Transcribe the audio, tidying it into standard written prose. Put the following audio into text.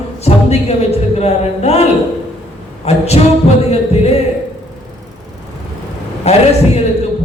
சந்திக்க வச்சிருக்கிறார் என்றால், அச்சோப்பதிகத்திலே அரசியலுக்கு.